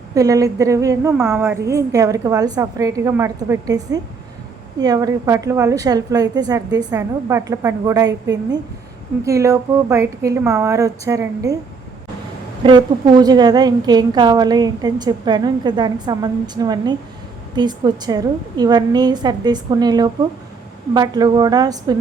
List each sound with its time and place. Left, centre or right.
0.1 s a woman's voice: centre
12.6 s a woman's voice: centre